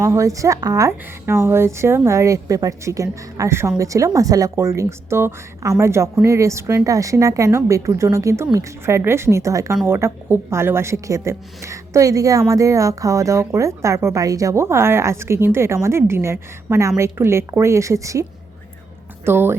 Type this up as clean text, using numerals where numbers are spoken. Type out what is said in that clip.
হয়েছে, আর নেওয়া হয়েছে red pepper chicken, আর সঙ্গে ছিল মশলা কোল্ড ড্রিঙ্কস। তো আমরা যখনই রেস্টুরেন্টে আসি না কেন বেটুর জন্য কিন্তু mixed fried rice নিতে হয়, কারণ ওটা খুব ভালোবাসে খেতে। তো এদিকে আমাদের খাওয়া দাওয়া করে তারপর বাড়ি যাব। আর আজকে কিন্তু এটা আমাদের ডিনার, মানে আমরা একটু লেট করেই এসেছি। তো।